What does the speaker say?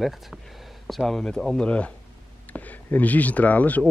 Samen met andere energiecentrales.